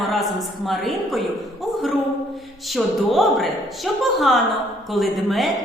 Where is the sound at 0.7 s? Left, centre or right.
Centre.